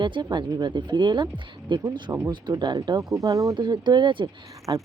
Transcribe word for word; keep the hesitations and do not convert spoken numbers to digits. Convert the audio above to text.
গেছে। পাঁচ মিনিট বাদে ফিরে এলাম। দেখুন, সমস্ত ডালটাও খুব ভালো মতো সেদ্ধ হয়ে গেছে আর।